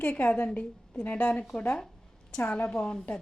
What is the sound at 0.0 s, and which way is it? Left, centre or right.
A woman's voice, left.